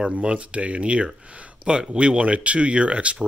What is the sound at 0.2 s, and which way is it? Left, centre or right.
Speech, right.